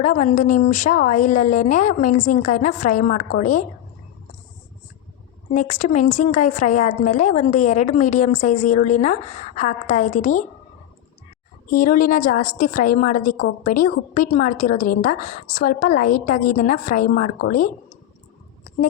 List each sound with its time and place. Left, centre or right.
0.0 s a woman's voice: left
5.5 s a woman's voice: left
11.7 s a woman's voice: left